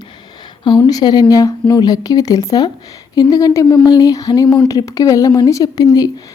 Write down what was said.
అవును శరణ్య, నువ్వు లక్కీవి తెలుసా? ఎందుకంటే మిమ్మల్ని హనీమూన్ ట్రిప్కి వెళ్ళమని చెప్పింది.